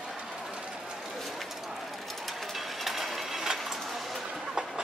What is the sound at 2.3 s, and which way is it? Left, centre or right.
Coin, centre.